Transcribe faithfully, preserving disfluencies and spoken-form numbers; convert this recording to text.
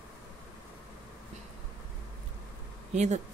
ये